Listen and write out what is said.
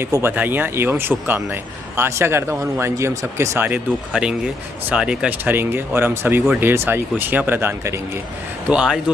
को बधाइयाँ एवं शुभकामनाएं। आशा करता हूँ हनुमान जी हम सबके सारे दुख हरेंगे, सारे कष्ट हरेंगे और हम सभी को ढेर सारी खुशियाँ प्रदान करेंगे। तो आज।